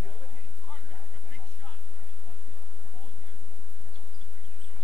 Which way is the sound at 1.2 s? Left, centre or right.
Left.